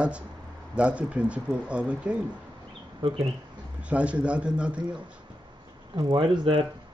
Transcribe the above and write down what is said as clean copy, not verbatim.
That's the principle of a Keli. Okay. Precisely that and nothing else. And why does that